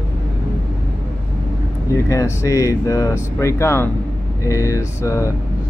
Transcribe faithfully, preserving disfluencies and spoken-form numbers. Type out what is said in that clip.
You can see the spray gun is uh,